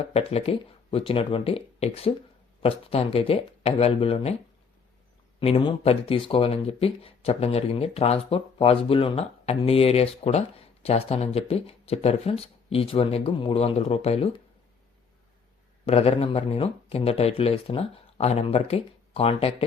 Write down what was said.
పెట్టలకి వచ్చినటువంటి ఎగ్స్ ప్రస్తుతానికైతే అవైలబుల్ ఉన్నాయి. మినిమం 10 తీసుకోవాలని చెప్పి చెప్పడం జరిగింది. ట్రాన్స్పోర్ట్ పాసిబుల్ ఉన్న అన్ని ఏరియాస్ కూడా చేస్తానని చెప్పి చెప్పారు friends. Each one egg 300 రూపాయలు. బ్రదర్ నెంబర్ నేను కింద టైటిల్లో ఇస్తున్నా, ఆ నెంబర్కి కాంటాక్ట్.